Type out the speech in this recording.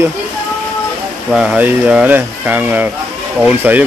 បាទហើយនេះខាងបងស្រី។